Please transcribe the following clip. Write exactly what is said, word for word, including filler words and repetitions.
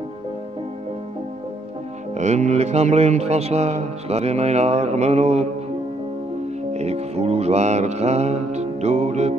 Een lichaam blind van slaap slaat in mijn armen op. Ik voel hoe zwaar het gaat door de